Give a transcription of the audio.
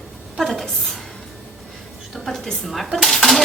Patates. Şurada patatesim var. Patatesin.